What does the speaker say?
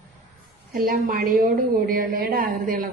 എല്ലാം മണിയോട് കൂടിയുള്ള ആകൃതിയുള്ള.